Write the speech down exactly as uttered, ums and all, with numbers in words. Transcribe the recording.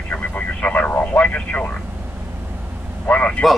We put your semi wrong. Why just children? Why not Well,